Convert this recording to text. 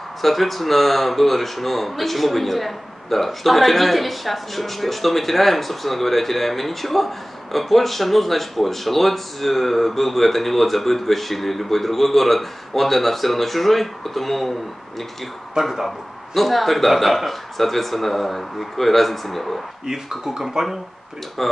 Соответственно, было решено, почему бы Мы ничего не нет. теряем. Да, что мы теряем? Родители счастливы были. Что мы теряем, собственно говоря, теряем мы ничего. Польша, ну, значит, Польша. Лодзь, был бы это не Лодзь, а Быдгощ или любой другой город, он для нас все равно чужой, потому никаких. Тогда был. Ну, тогда, да. Соответственно, никакой разницы не было. И в какую компанию приехал?